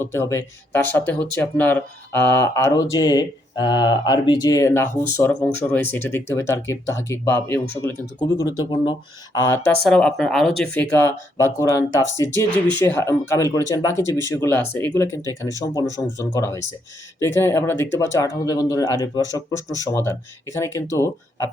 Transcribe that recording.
করতে হবে। তার সাথে হচ্ছে আপনার আরও যে আরবি যে নাহু সরফ অংশ রয়েছে এটা দেখতে হবে, তারকিব, তাহকিক, বাব, এই অংশগুলো কিন্তু খুবই গুরুত্বপূর্ণ। আর তাছাড়াও আপনার আরও যে ফেকা বা কোরআন, তাফসির যে যে বিষয়ে কামিল করেছেন, বাকি যে বিষয়গুলো আছে এগুলো কিন্তু এখানে সম্পূর্ণ সংযোজন করা হয়েছে। তো এখানে আপনারা দেখতে পাচ্ছেন 18 নিবন্ধনের আরবি প্রভাষক প্রশ্ন সমাধান। এখানে কিন্তু।